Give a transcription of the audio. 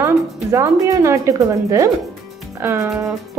Zambia நாட்டுக்கு வந்து.